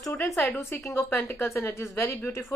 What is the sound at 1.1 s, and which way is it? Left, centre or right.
Speech, left.